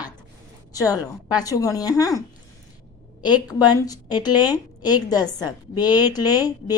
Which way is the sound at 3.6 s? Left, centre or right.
Centre.